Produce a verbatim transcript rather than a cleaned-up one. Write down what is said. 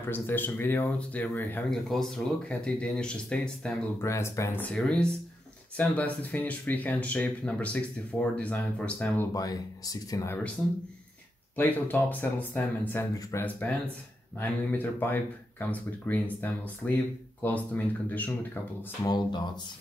Presentation video. Today we're having a closer look at the Danish Estate Stanville Brass Band Series. Sandblasted finish, freehand shape, number sixty-four, designed for Stanville by sixteen Iverson. Plato top, saddle stem and sandwich brass bands. nine millimeter pipe, comes with green Stanville sleeve, close to mint condition with a couple of small dots.